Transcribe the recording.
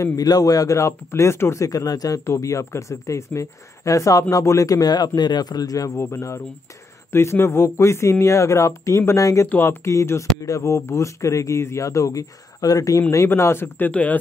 मिला हुआ है। अगर आप प्ले स्टोर से करना चाहें तो भी आप कर सकते हैं। इसमें ऐसा आप ना बोलें कि मैं अपने रेफरल जो है वो बना रहा हूँ, तो इसमें वो कोई सीन नहीं है। अगर आप टीम बनाएंगे तो आपकी जो स्पीड है वो बूस्ट करेगी, ज़्यादा होगी। अगर टीम नहीं बना सकते तो।